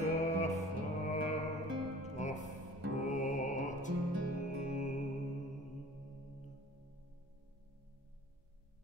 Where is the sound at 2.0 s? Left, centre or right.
Centre.